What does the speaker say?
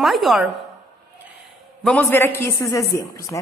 Maior. Vamos ver aqui esses exemplos, né?